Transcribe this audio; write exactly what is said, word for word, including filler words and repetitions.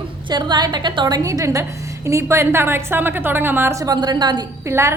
ചെറുതായിട്ടൊക്കെ തുടങ്ങിയിട്ടുണ്ട്. ഇനിയിപ്പോൾ എന്താണ്, എക്സാം ഒക്കെ തുടങ്ങാം മാർച്ച് പന്ത്രണ്ടാം തീയതി. പിള്ളേരുടെ.